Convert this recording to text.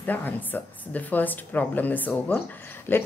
The answer. So the first problem is over. Let